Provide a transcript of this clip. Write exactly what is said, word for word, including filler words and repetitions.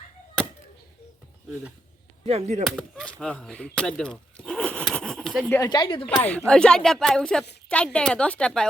এই দে। দিলাম দিলাম ভাই। হ্যাঁ হ্যাঁ, তুমি চার দেখো। চাইতে তো পাই। ওই চারটা পায়, ওসব চার টাকা দশটা পায়।